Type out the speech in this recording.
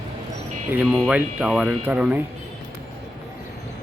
এই যে মোবাইল টাওয়ারের কারণে।